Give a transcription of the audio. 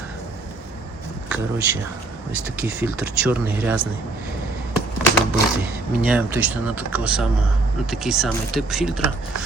Короче, ось такий фільтр чорний, грязний, забитий. Міняємо точно на такий самий тип фільтра.